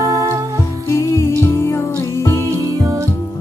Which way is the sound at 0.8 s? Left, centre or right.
Left.